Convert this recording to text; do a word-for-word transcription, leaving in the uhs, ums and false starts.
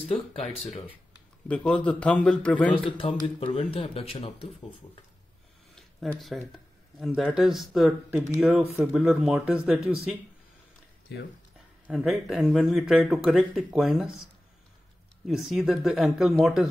The kite sitter. Because the thumb will prevent. Because the thumb will prevent the abduction of the forefoot. That's right. And that is the tibiofibular mortise that you see here. And right, and when we try to correct equinus, you see that the ankle mortise